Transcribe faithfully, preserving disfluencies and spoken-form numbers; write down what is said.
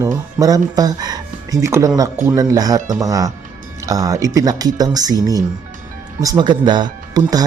No? Marami pa, hindi ko lang nakunan lahat ng mga ah, ipinakitang sining. Mas maganda, puntahan.